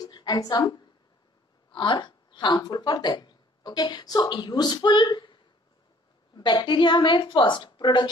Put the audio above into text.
and some are harmful for them. Okay, so useful bacteria में first production.